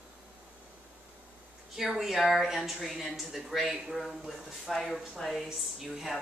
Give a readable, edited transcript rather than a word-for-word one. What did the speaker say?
Here we are entering into the great room with the fireplace. You have